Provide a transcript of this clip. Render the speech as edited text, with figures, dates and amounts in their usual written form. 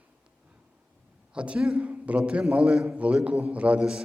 А ті брати мали велику радість.